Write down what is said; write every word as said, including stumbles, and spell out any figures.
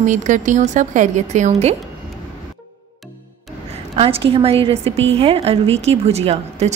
उम्मीद करती हूँ सब खैरियत से होंगे। आज की हमारी रेसिपी है अरवी की भुजिया। तो।